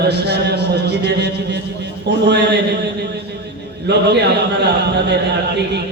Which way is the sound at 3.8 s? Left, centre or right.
Right.